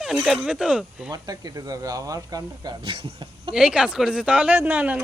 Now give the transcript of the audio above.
কান কাটবে তো? তোমারটা কেটে যাবে, আমার কানটা কাটবে না। এই কাজ করেছে তাহলে। না না।